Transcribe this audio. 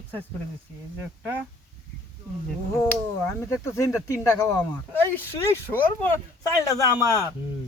Size করে দিছি, এই যে একটা, এই যে একটা। ও, আমি দেখতেছি তিনটা খাবো আমার। এই সেই সর্ব চাইলটা যা আমার।